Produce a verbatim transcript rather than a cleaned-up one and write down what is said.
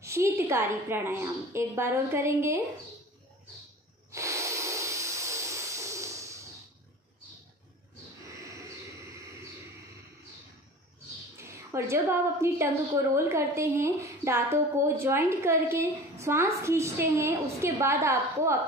शीतकारी प्राणायाम। एक बार और करेंगे। और जब आप अपनी टंग को रोल करते हैं, दांतों को जॉइंट करके श्वास खींचते हैं, उसके बाद आपको।